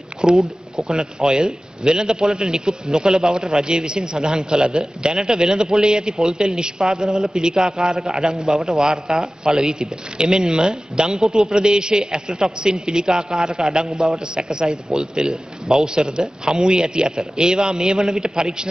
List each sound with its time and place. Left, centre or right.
0.4 s speech: centre
0.9 s a man's voice: centre
11.5 s a man's voice: centre